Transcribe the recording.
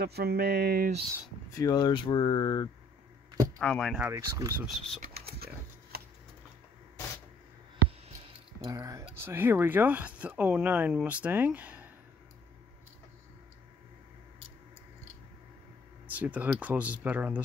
Up from Maze. A few others were online hobby exclusives, so yeah. Alright, so here we go, the 09 Mustang. Let's see if the hood closes better on this.